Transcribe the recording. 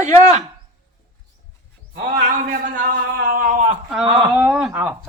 છે. આવો આવો મહેમાન, આવો આવો આવો આવો. આવો. આવો.